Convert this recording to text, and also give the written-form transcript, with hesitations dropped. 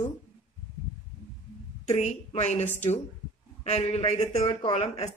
3 minus 2, and we will write the third column as